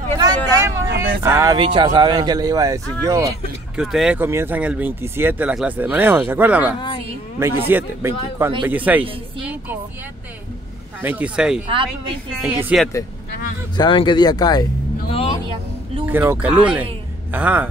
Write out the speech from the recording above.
Ah, bicha, ¿saben qué le iba a decir yo? Que ustedes comienzan el 27 la clase de manejo, ¿se acuerdan, va? Sí. 27, 20, ¿cuándo? 26. 25. 26. Ah, 27. 27. Ajá. ¿Saben qué día cae? No. Lunes. Creo que el lunes. Ajá.